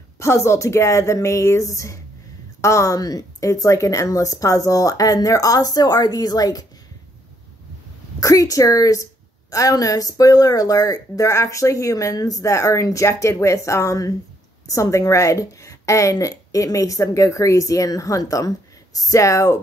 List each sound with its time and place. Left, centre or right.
0.2 s a woman's voice: left
8.2 s a woman's voice: left